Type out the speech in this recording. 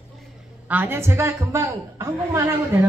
아니요, 제가 금방 한 곡만 하고 내려.